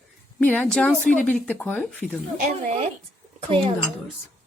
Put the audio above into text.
Mira, Cansu ile birlikte koy fidanı. Evet. Tohumu daha doğrusu.